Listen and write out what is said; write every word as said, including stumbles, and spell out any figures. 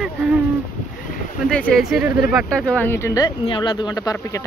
എന്തേ ചേച്ചിയുടെ അടുത്തൊരു പട്ടമൊക്കെ വാങ്ങിയിട്ടുണ്ട്. ഇനി അവൾ അതുകൊണ്ട് പറപ്പിക്കട്ടെ.